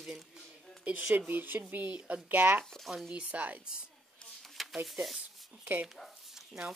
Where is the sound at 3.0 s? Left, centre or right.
Right.